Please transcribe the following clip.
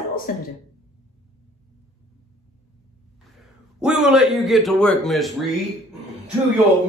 All, Senator? We will let you get to work, Miss Reed. To your